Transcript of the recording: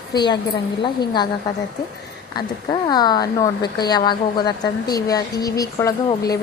Free ಆಗಿರಂಗಿಲ್ಲ, ಹಿಂಗೆ ಆಗಕತ್ತೈತಿ. ಅದಕ್ಕೆ ನೋಡ್ಬೇಕು ಯಾವಾಗ ಹೋಗೋದಾಗ್ತದಂತ. ಈ ವೀಕ್ ಒಳಗೆ ಹೋಗ್ಲೇಬೇಕು.